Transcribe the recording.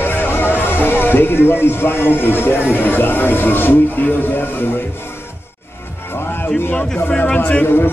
Take it to one of these fine local establishments, offering some sweet deals after the race. All right, Do you belong to 3 Run 2?